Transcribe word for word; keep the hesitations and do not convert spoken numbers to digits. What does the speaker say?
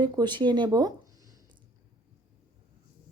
কষিয়ে নেব।